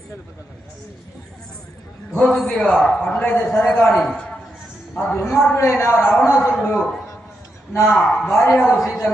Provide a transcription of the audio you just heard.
ఓ సుగ్రీవ, అట్లయితే సరే కాని ఆ దుర్మార్గుడైన రావణాసురుడు నా భార్య సీతను.